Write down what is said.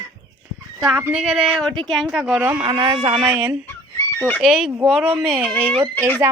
তো আপনি গেলে ওটি ক্যাঙ্কা গরম আনারা জানায়েন। তো এই গরমে এই।